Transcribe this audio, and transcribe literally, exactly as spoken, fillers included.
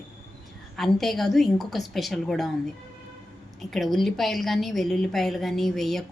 అంతేకాదు, ఇంకొక స్పెషల్ కూడా ఉంది. ఇక్కడ ఉల్లిపాయలు కానీ వెల్లుల్లిపాయలు కానీ వేయ.